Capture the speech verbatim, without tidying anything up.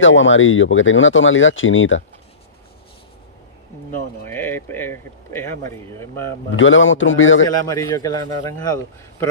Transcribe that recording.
O amarillo, porque tenía una tonalidad chinita. No, no, es, es, es amarillo, es más, más Yo le voy a mostrar un video que... El amarillo que el anaranjado. Pero